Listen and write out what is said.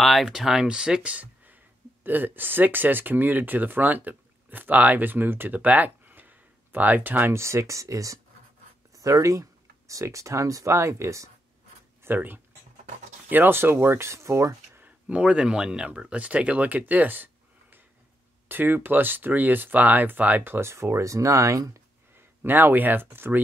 5 times 6. The 6 has commuted to the front. The 5 is moved to the back. 5 times 6 is 30. 6 times 5 is 30. It also works for more than one number. Let's take a look at this. 2 plus 3 is 5. 5 plus 4 is 9. Now we have 3